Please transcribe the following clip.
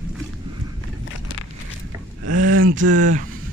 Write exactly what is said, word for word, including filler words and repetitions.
And uh,